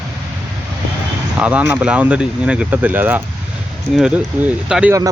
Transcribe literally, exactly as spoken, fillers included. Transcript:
സാധാരണ പ്ലാവും തടി ഇങ്ങനെ കിട്ടത്തില്ല. അതാ ഇങ്ങനെ ഒരു തടി കണ്ട.